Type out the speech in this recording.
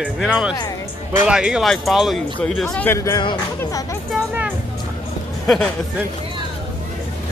Then I'm but like it can like follow you, so you just set it down. Look at that, they still there. Essentially.